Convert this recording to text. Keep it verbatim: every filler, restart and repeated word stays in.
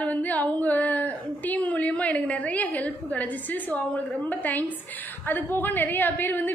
வந்து அவங்க டீம் மூலியமாக எனக்கு நிறைய ஹெல்ப் கிடச்சிச்சு. ஸோ அவங்களுக்கு ரொம்ப thanks. அது போக நிறையா பேர் வந்து.